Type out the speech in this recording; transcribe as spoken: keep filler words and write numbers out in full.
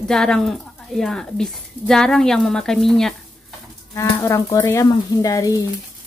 Jarang ya bis, jarang yang memakai minyak. Nah, orang Korea menghindari.